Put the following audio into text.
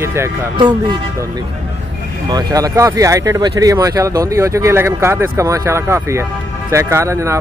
ये चेक कर। दोंदी। दोंदी माशाल्लाह काफ़ी हाइटेड बछड़ी है माशाल्लाह, दोंदी हो चुकी है लेकिन कद इसका माशाल्लाह काफ़ी है। चेक कर लें जनाब।